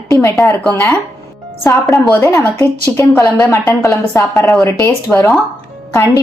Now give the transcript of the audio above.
அல்டிமேட்டாக இருக்குங்க. சாப்பிடும்போது நமக்கு சிக்கன் குழம்பு, மட்டன் குழம்பு சாப்பிட்ற ஒரு டேஸ்ட் வரும். கண்டிப்பாக.